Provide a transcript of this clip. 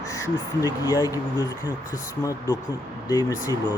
Şu üstündeki yay gibi gözüken kısma değmesiyle.